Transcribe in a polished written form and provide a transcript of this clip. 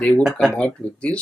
They would come out with this.